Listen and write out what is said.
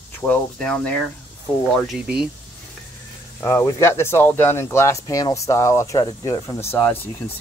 12s down there, full RGB. We've got this all done in glass panel style. I'll try to do it from the side so you can see.